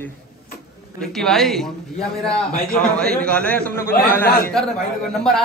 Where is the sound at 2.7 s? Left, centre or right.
Centre.